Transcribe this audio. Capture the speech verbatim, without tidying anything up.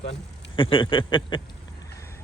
ก่อน.